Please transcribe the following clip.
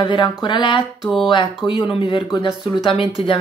Aver ancora letto, ecco, io non mi vergogno assolutamente di